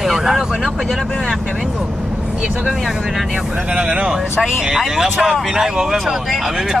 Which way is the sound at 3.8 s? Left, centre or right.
Centre.